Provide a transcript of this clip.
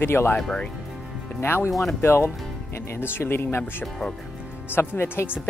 Video library, but now we want to build an industry-leading membership program, something that takes the